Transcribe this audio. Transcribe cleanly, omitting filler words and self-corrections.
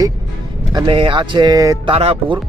અને આ છે તારાપુર.